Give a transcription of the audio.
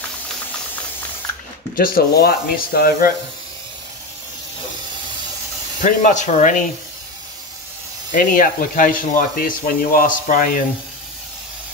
Just a light mist over it. Pretty much for any application like this, when you are spraying.